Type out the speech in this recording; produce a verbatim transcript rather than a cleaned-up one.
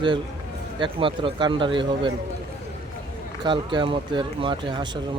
একমাত্র কান্ডারি হবেন কাল কিয়ামতের মাঠে হাসরের।